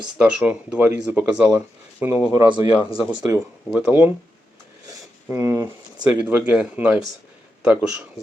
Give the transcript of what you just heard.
Та, що два різи показала минулого разу, я загострив в еталон. Це від VG Knives також.